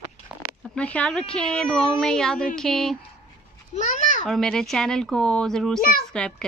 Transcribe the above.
अपना ख्याल रखें, दुआओं में याद रखें और मेरे चैनल को ज़रूर सब्सक्राइब करें।